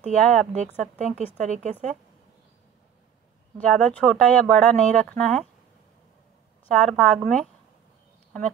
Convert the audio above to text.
दिया है। आप देख सकते हैं किस तरीके से, ज़्यादा छोटा या बड़ा नहीं रखना है। 4 भाग में हमें।